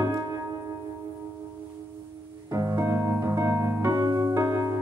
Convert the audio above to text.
(no speech)